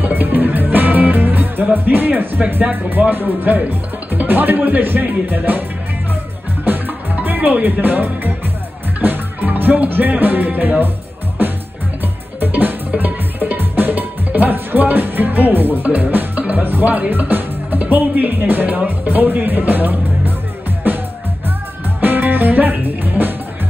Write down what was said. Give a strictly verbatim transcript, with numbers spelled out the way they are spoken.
J'avais fini un spectacle au bar d'hôtel. Hollywood Deschênes, il était là. Bingo, il était là. Joe Jammer, il était là. Pasquale Dufour was there. Pasquale. Bodine était là. Bodine était là. Steph.